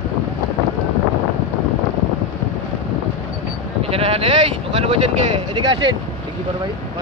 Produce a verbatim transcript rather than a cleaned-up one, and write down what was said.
এখানে এই ওখানে বলছেন কে? এদিকে আসেন। কি করো ভাই?